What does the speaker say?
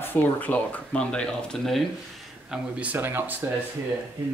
4 o'clock Monday afternoon, and we'll be selling upstairs here in